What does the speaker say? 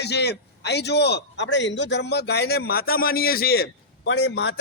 છે. અહીં જુઓ, આપણે હિન્દુ ધર્મમાં ગાયને માતા માનીએ છીએ, પણ એ માતા.